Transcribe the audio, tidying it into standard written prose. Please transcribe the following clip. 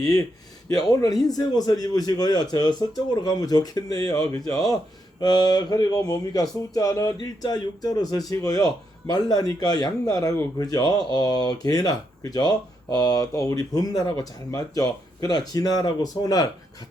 예, 오늘 흰색 옷을 입으시고요. 저 서쪽으로 가면 좋겠네요. 그죠? 그리고 뭡니까? 숫자는 일자 육자로 쓰시고요. 말라니까 양날하고, 그죠? 개날, 그죠? 또 우리 범날하고 잘 맞죠? 그러나 진날하고 소날.